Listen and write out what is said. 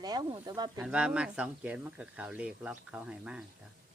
แล้วหูแต่ว่าเป็น อันว่ามัก27มันก็เขาเลขล็อกเขาให้มากจ้ะ